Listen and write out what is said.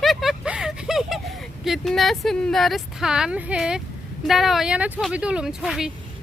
कितना सुंदर स्थान है। দাঁড়াও, এখানে ছবি তুলুম, ছবি।